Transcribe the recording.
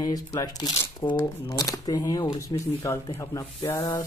इस प्लास्टिक को नोचते हैं और इसमें से निकालते हैं अपना प्यारा।